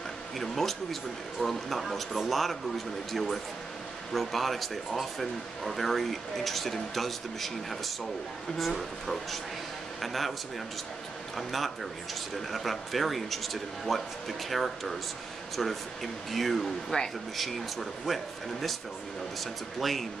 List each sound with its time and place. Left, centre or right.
0.4 s a man's voice: centre
11.3 s speech: centre
16.9 s speech: left
17.4 s speech: centre